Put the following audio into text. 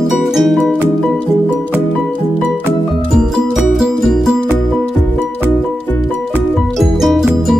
(no speech)